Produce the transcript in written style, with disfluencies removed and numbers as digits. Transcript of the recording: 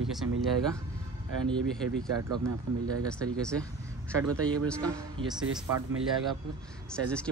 तरीके से मिल जाएगा। एंड ये भी हेवी कैटलॉग में आपको मिल जाएगा इस तरीके से। शर्ट बताइए इसका, ये सीरीज पार्ट मिल जाएगा आपको। साइजेस की।